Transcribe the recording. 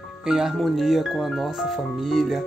em harmonia com a nossa família.